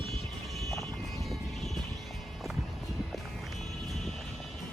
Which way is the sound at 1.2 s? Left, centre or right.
Centre.